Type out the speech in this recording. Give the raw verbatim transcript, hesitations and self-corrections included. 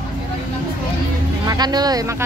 Makan dulu ya, makan.